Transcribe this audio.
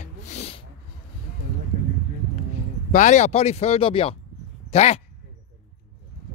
Várja, a Pali földobja. Te!